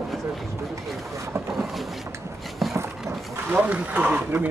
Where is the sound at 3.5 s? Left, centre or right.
Centre.